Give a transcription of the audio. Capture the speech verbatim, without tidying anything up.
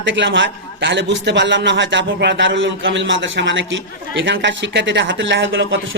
দেখলাম হয়, তাহলে বুঝতে পারলাম না হয় জাফরপাড়া দারুল উলুম কামিল মাদ্রাসা মানে কি। এখানকার শিক্ষার্থীরা হাতের লেখাগুলো কত।